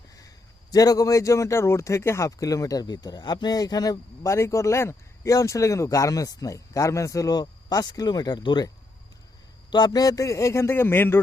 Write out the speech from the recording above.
যেরকম এই জমিটা রোড থেকে হাফ কিলোমিটার ভিতরে, আপনি এখানে বাড়ি করলেন, এই অঞ্চলে কিন্তু গার্মেন্টস নাই, গার্মেন্টস হলো 5 কিলোমিটার দূরে। তো আপনি এখান থেকে মেন রোড।